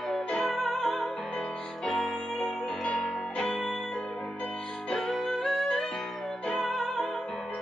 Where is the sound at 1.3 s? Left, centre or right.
Centre.